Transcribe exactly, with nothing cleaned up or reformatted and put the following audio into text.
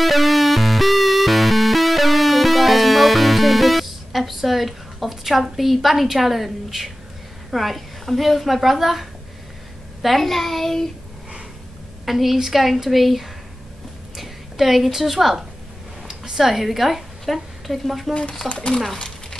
Hello guys, and welcome to this episode of the Chubby Bunny Challenge. Right, I'm here with my brother, Ben. Hello. And he's going to be doing it as well. So here we go. Ben, take a marshmallow, stuff it in your mouth.